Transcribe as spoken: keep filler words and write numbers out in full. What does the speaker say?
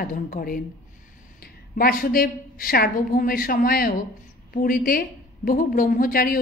সাধন করেন। বাসুদেব সার্বভৌমের সময়েও পুরীতে বহু ব্রহ্মচারী।